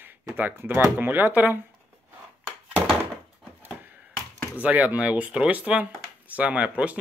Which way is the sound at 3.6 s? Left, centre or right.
Right.